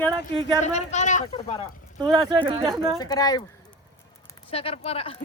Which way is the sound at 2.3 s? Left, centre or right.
Centre.